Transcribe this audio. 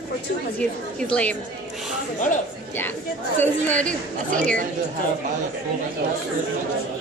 He's lame. Yeah. So this is what I do. I sit here.